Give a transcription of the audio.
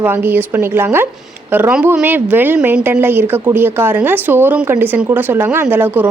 வாங்கி யூஸ் பண்ணிக்கலாங்க. ரொம்பவுமே வெல் மெயின்டைனில் இருக்கக்கூடிய காருங்க. ஷோரூம் கண்டிஷன் கூட சொல்லாங்க. அந்தளவுக்கு.